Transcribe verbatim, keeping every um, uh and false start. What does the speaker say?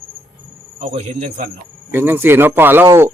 เอาก็เห็นจังสั้นเนาะ เป็นจังซี่เนาะพ่อเรา